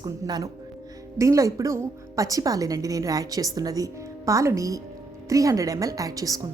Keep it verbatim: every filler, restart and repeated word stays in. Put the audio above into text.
చేసుకుంటున్నాను. దీనిలో ఇప్పుడు పచ్చి పాలేనండి నేను యాడ్ చేస్తున్నది. పాలుని three hundred ML add చేసుకుంటున్నాను.